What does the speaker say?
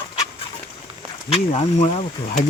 ही लहान मुळा भाजी.